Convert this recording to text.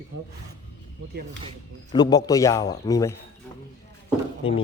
16 หัวเทียน ลูกบล็อกตัวยาวอ่ะ มีไหม ไม่มี